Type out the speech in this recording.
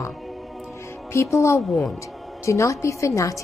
People are warned, do not be fanatic.